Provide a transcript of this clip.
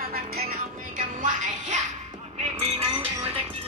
แข่งเอาไงกันวะไอ้เหี้ย มีหนังแดงแล้วจะกิน